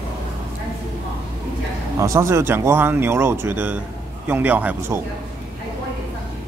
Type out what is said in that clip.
好，上次有讲过，它牛肉觉得用料还不错。